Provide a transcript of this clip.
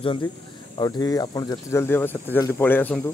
ଆଉ ଏଠି ଆପଣ ଯେତେ ଜଲ୍ଦି ହେବ ସେତେ ଜଲ୍ଦି ପଳେଇ ଆସନ୍ତୁ।